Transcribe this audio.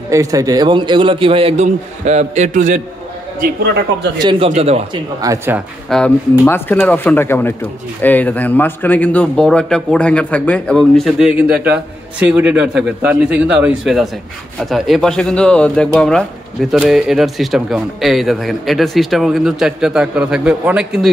এই সাইডে। এবং এগুলো কি ভাই একদম A to Z? জি, পুরোটা কবজা দিয়ে চেন কবজা দেওয়া। আচ্ছা, মাঝখানের অপশনটা কেমন একটু? এইটা দেখেন, মাঝখানে কিন্তু বড় একটা কোট হ্যাঙ্গার থাকবে এবং নিচে দিয়ে কিন্তু একটা সিকিউরিটি ডয়ার থাকবে, তার নিচে কিন্তু আরো স্পেস আছে। আচ্ছা, এ পাশে কিন্তু দেখবো আমরা ভিতরে এটার সিস্টেম কেমন। এইটা দেখেন, এটার সিস্টেমও কিন্তু চারটা তাক করা থাকবে, অনেক কিন্তু।